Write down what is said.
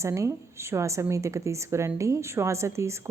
శ్వాస మీదకి తీసుకురండి. శ్వాస తీసుకు.